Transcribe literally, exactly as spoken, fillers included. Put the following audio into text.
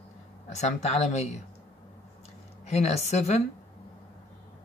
قسمت على مية. هنا سبعة.